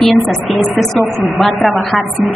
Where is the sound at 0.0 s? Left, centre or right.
Centre.